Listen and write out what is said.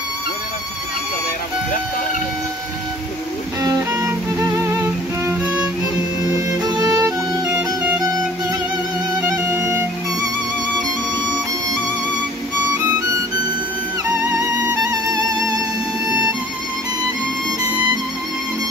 Ori eram cu buchița, dar eram în dreapta.